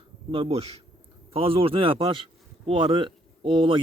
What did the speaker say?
Bunlar boş. Fazla olursa ne yapar? Bu arı oğula.